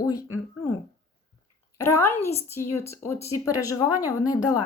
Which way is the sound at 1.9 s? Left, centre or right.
Centre.